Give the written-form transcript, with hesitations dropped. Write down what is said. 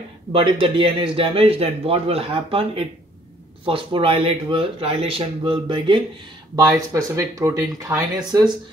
But if the DNA is damaged, then what will happen? Phosphorylation will begin by specific protein kinases.